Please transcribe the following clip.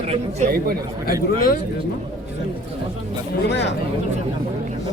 గురులు.